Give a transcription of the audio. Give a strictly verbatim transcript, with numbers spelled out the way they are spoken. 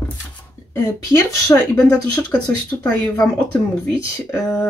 Pierwsze, i będę troszeczkę coś tutaj Wam o tym mówić,